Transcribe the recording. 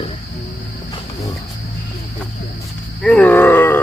(no speech)